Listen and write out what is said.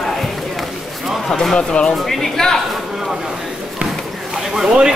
Ja, de möter varandra.